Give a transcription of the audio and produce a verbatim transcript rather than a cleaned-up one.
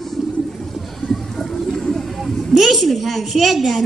They should have shared their